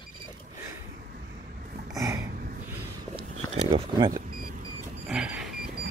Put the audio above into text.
Even kijken of ik met.